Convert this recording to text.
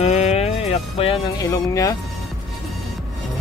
Eh, iyak pa yan ang ilong niya.